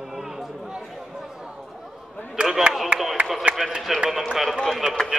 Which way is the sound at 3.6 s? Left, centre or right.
Centre.